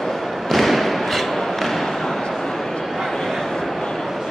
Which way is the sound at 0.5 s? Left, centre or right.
Centre.